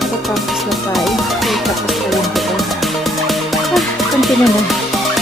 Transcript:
Matatapos na tayo. Okay, tapos na yun doon. Ah, konti na lang.